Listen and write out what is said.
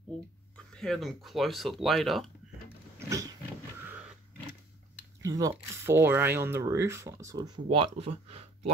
We'll compare them closer later. You've got 4A on the roof, like sort of white with a black.